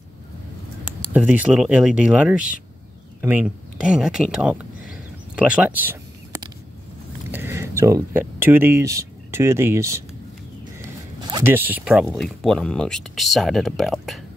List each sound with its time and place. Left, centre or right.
1.1 s speech: centre
5.3 s a sound: centre
7.2 s speech: centre
11.1 s speech: centre